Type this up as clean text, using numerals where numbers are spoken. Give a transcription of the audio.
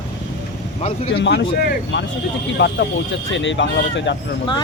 মানুষের কাছে কি বার্তা পৌঁছাচ্ছেন এই বাংলা বাঁচাও যাত্রার মধ্যে?